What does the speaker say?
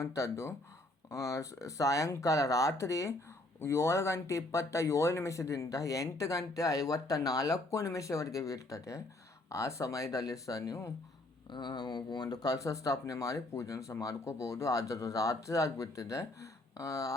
ಅಂಥದ್ದು ಸಾಯಂಕಾಲ ರಾತ್ರಿ 7 ಗಂಟೆ 27 ನಿಮಿಷದಿಂದ 8 ಗಂಟೆ 54 ನಿಮಿಷವರೆಗೆ ಇರ್ತದೆ. ಆ ಸಮಯದಲ್ಲಿ ಸಹ ನೀವು ಒಂದು ಕಳಶ ಸ್ಥಾಪನೆ ಮಾಡಿ ಪೂಜೆಯನ್ನು ಸಹ ಮಾಡ್ಕೋಬೋದು. ಆದರೂ ರಾತ್ರಿ ಆಗಿಬಿಡ್ತಿದೆ.